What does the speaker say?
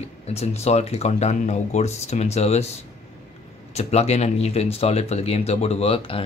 It's installed, click on done. Now go to system and service. It's a plugin and we need to install it for the GameTurbo to work.